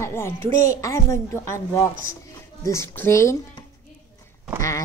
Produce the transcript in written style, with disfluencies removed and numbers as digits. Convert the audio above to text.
And today I am going to unbox this plane. And